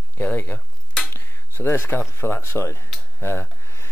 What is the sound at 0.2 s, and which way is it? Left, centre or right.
Speech, left.